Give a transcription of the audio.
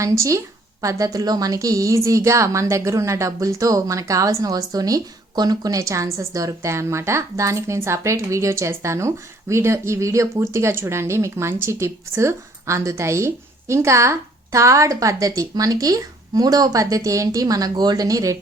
మంచి పద్ధతుల్లో మనకి ఈజీగా మన దగ్గర ఉన్న డబ్బులతో మనకు కావాల్సిన వస్తువుని కొనుక్కునే ఛాన్సెస్ దొరుకుతాయి అన్నమాట. దానికి నేను సపరేట్ వీడియో చేస్తాను. ఈ వీడియో పూర్తిగా చూడండి, మీకు మంచి టిప్స్ అందుతాయి. ఇంకా థర్డ్ పద్ధతి, మనకి మూడవ పద్ధతి ఏంటి, మన గోల్డ్ని.